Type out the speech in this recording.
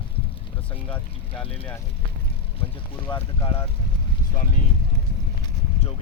प्रसंगात इथे आलेले आहेत. म्हणजे पूर्वार्ध काळात स्वामी.